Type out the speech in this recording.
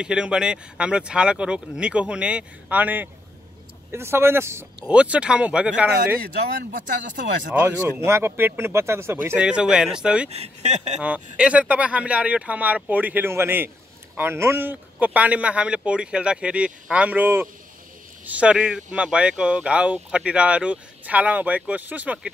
खेल्यौँ भने हाम्रो छालाको रोग निको हुने। अनि यो चाहिँ सबैभन्दा होचो ठाउँमा भएको कारणले जवान बच्चा जस्तो भएछ। हजुर, उहाँको पेट पनि बच्चा जस्तो भइसकेको छ। उहाँ हेर्नुहोस् त। यसरी तपाईँ हामीले आएर यो ठाउँमा आएर पौडी खेल्यौँ भने नुनको पानीमा हामीले पौडी खेल्दाखेरि हाम्रो शरीरमा भएको घाउ खटिराहरू, छालामा भएको सूक्ष्म।